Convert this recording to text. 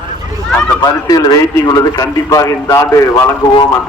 அந்த பரிசுகள் வெயிட்டிங் உள்ளது. கண்டிப்பாக இந்த ஆண்டு வழங்குவோம். அந்த